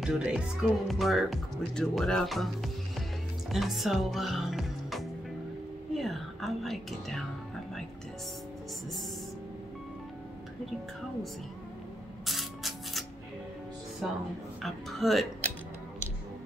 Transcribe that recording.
Do their schoolwork, we do whatever. And so, yeah, I like it down. I like this. This is pretty cozy. So I put